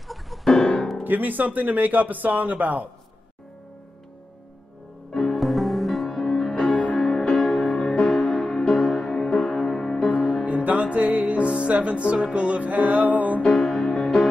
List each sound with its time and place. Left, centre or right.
0.1 s music: centre
0.5 s music: centre
1.0 s speech: right
5.1 s music: centre
6.5 s music: left
7.0 s music: centre
8.7 s music: left
9.1 s music: centre
10.1 s music: left
10.4 s music: right
13.6 s music: centre